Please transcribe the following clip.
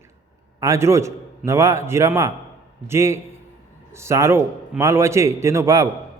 આજરોજ નવા જીરામાં જે સારો માલ હોય છે તેનો ભાવ.